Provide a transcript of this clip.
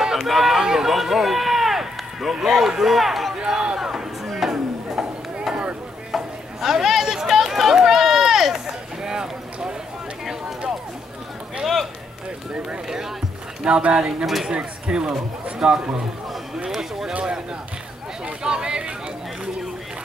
Andando, don't go. Don't go, dude. All right, let's go, Cobras! Now batting number 6, Caleb Stockwell.